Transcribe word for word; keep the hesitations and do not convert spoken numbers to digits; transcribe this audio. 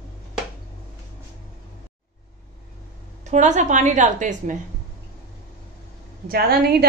थोड़ा सा पानी डालते हैं इसमें, ज़्यादा नहीं।